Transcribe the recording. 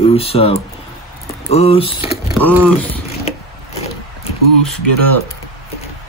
Uso. Us, Us, Us, get up.